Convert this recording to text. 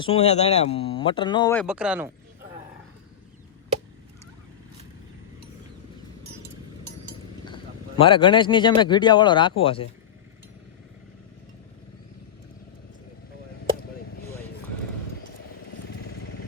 શું હે જાણે મટન ન હોય બકરાનું. મારે ગણેશની જેમ એક વિડિયા વાળો રાખવો છે.